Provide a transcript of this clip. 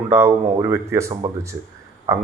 ഉണ്ടാകുമോ ഒരു വ്യക്തിയെ സംബന്ധിച്ച്?